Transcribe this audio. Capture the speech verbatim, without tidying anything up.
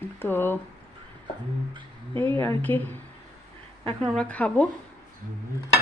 তো এই আর কি, এখন আমরা খাবো।